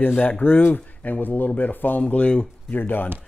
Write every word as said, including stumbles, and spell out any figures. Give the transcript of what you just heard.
In that groove, and with a little bit of foam glue, you're done.